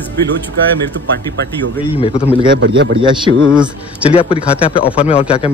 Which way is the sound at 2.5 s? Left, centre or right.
Right.